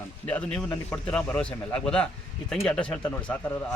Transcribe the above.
ನಾನು. ಅದು ನೀವು ನನಗೆ ಕೊಡ್ತೀರಾ ಭರವಸೆ ಮೇಲೆ ಆಗ್ಬೋದಾ? ಈ ತಂಗಿ ಅಡ್ರೆಸ್ ಹೇಳ್ತಾರೆ ನೋಡಿ, ಸಾಕಾರ.